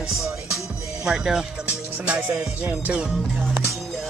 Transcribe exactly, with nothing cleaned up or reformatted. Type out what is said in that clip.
Right there. It's a nice ass gym too.